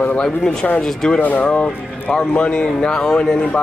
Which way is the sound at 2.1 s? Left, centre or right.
Centre.